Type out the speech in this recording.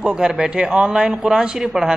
को घर बैठे ऑनलाइन कुरान शरीफ पढ़ाने।